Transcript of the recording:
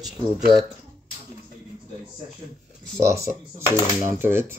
HQ jerk sauce season onto it.